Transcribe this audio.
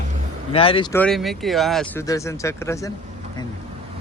મારી સ્ટોરી મૂકી. હા, સુદર્શન ચક્ર છે ને એની.